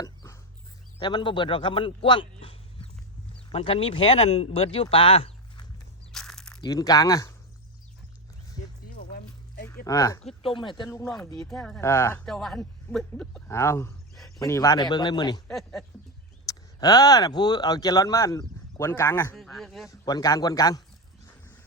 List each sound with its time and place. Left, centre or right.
0.0 s a sound: centre
1.0 s speech: centre
6.1 s mechanisms: centre
6.6 s speech: centre
9.6 s speech: centre
15.4 s speech: centre
16.5 s speech: centre
19.9 s speech: centre